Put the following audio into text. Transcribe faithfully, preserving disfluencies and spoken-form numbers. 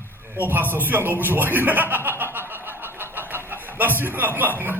어, 봤어. 수양 너무 좋아. 나 수양하면 안.